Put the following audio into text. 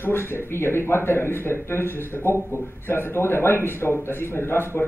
Ressurssi, et viia kõik materjal ühte tööstusesse kokku, seal see toode valmis toota, siis me transportime.